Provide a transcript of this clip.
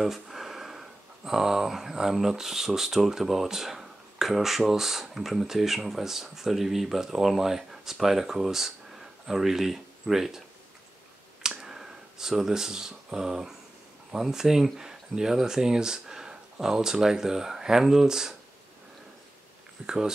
I'm not so stoked about Kershaw's implementation of S30V, but all my Spydercos are really great. So this is one thing, and the other thing is I also like the handles, because